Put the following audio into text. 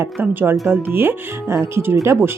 একদম জল টল দিয়ে খিচুড়িটা বসিয়ে।